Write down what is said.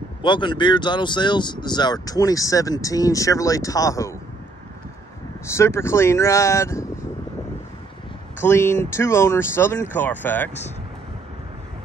Welcome to Beards Auto Sales. This is our 2017 Chevrolet Tahoe. Super clean ride. Clean, two owners, Southern Carfax.